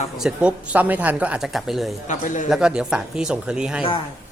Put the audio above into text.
เสร็จปุ๊บซ่อมไม่ทันก็อาจจะกลับไปเลย กลับไปเลย แล้วก็เดี๋ยวฝากพี่ส่งเคอรี่ให้ ได้